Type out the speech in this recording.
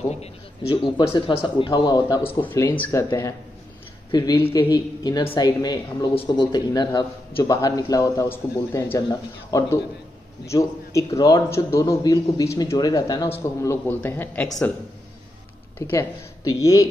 को जो ऊपर से थोड़ा सा उठा हुआ होता है उसको फ्लेंज कहते हैं। फिर व्हील के ही इनर साइड में हम लोग उसको बोलते हैं इनर हब, जो बाहर निकला होता है उसको बोलते हैं जर्नल। और दो जो एक रॉड जो दोनों व्हील को बीच में जोड़े रहता है ना, उसको हम लोग बोलते हैं एक्सल। ठीक है, तो ये